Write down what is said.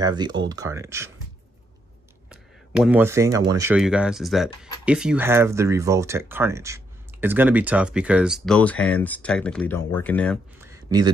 Have the old Carnage. One more thing I want to show you guys is that if you have the Revoltech Carnage, it's going to be tough because those hands technically don't work in there. Neither